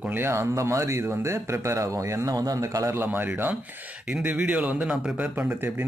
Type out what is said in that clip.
இல்லையா, அந்த மாதிரி இது வந்து ப்ரிப்பேர் ஆகும். எண்ணெய் வந்து அந்த கலரில் மாறிடும். இந்த வீடியோவில் வந்து நான் ப்ரிப்பேர் பண்ணுறது எப்படின்னு.